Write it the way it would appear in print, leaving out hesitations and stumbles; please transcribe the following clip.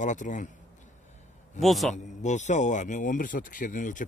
Ала турган болсо. Болсо, ооба, мен 11 сотик жерден өлчөп.